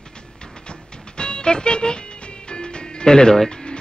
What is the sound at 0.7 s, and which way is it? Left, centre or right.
Music, left.